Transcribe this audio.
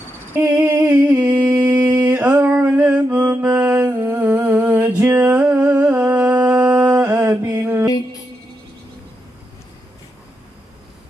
أعلم من جاء بالحق.